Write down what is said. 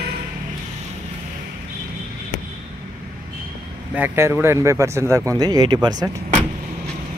Back tyre కూడా 80% దాకా ఉంది, 80%.